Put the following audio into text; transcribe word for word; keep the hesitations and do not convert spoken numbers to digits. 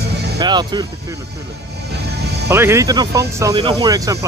Ja, tuurlijk, tuurlijk, tuurlijk. Allee, geniet er nog van. Er staan hier nog mooie exemplaren.